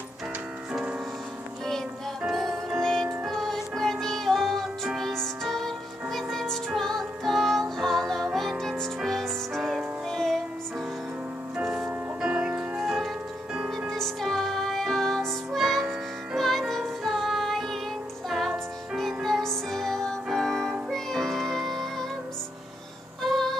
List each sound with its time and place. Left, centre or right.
2.8 s music: centre
11.5 s music: centre
18.9 s music: centre
23.2 s music: centre